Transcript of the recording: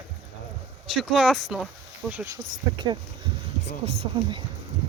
Чи класно? Боже, що це таке з косами?